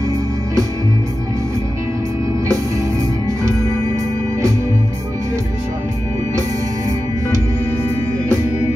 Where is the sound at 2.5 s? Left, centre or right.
Right.